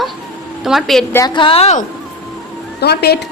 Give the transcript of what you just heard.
তোমার পেট দেখাও, তোমার পেট।